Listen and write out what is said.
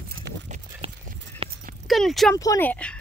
Gonna jump on it.